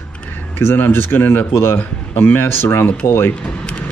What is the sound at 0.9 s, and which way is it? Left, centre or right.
Speech, left.